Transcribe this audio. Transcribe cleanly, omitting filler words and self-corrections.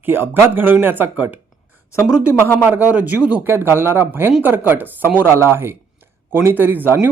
की अपघात घडविण्याचा कट? समृद्धी महामार्गावर जीव धोक्यात घालणारा भयंकर कट समोर आला आहे. कोणीतरी जाणीव.